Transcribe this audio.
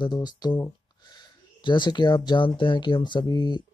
दोस्तों, जैसे कि आप जानते हैं कि हम सभी